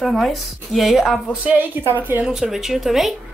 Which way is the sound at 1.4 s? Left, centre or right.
Right.